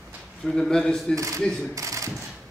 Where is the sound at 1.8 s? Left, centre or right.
Right.